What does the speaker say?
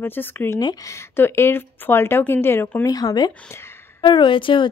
পাচ্ছ স্ক্রিনে। তো এর ফলটাও কিন্তু এরকমই হবে। রয়েছে।